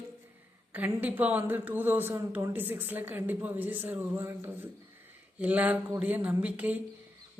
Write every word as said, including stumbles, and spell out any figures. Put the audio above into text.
கண்டிப்பாக வந்து two thousand twenty சிக்ஸில் கண்டிப்பாக விஜய் சார் வருவார்ன்றது எல்லாருக்குடைய நம்பிக்கை.